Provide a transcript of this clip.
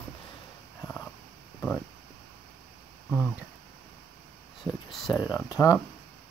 But okay, so just set it on top.